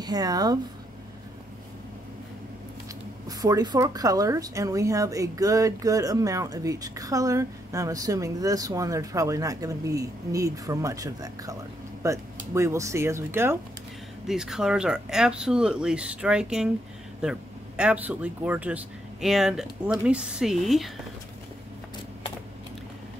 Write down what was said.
Have 44 colors, and we have a good amount of each color. Now I'm assuming this one, there's probably not going to be need for much of that color, but we will see as we go. These colors are absolutely striking. They're absolutely gorgeous. And let me see.